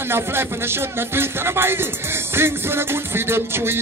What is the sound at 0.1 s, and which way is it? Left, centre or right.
Music, right.